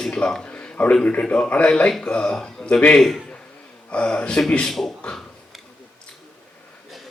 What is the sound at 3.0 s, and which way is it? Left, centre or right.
Speech, centre.